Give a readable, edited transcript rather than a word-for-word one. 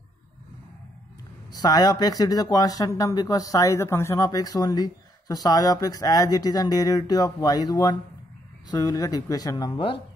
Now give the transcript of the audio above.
Psi of x, it is a constant term because psi is a function of x only. So psi of x as it is and derivative of y is 1. So you will get equation number.